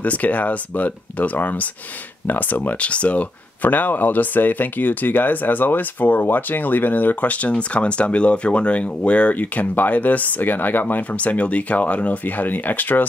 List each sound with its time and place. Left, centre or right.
0.0 s speech: left